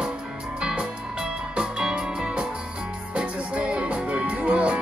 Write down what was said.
It's his name, but you will.